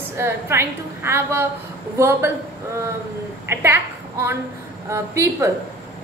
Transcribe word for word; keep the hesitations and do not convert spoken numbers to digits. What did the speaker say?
Uh, trying to have a verbal um, attack on uh, people.